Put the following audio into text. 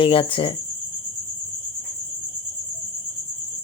গেছে।